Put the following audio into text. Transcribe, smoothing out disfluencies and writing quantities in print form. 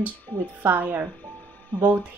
With fire, both.